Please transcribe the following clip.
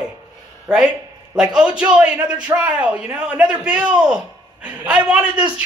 Right? Like, oh joy, another trial, you know, another bill. I wanted this.